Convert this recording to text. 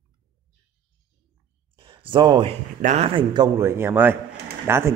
Rồi, đã thành công rồi anh em ơi. Đã thành.